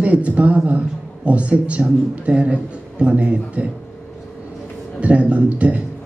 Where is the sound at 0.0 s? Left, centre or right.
Right.